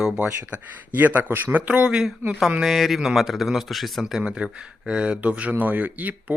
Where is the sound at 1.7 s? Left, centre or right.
Right.